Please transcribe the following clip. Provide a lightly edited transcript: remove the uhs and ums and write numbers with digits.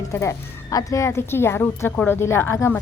ಹೇಳ್ತಾರೆ. ಆದರೆ ಅದಕ್ಕೆ ಯಾರೂ ಉತ್ತರ ಕೊಡೋದಿಲ್ಲ. ಆಗ.